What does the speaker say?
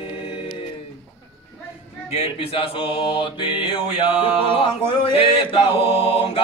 Ngepisa sotwi uya. Eta onga.